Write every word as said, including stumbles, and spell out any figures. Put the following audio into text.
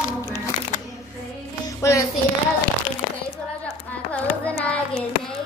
When I see her look in her face, when I drop my clothes and I get naked.